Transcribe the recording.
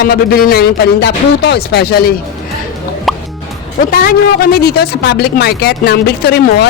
Mabibili namin paninda, puto especially. Puntahan niyo kami dito sa public market ng Victory Mall.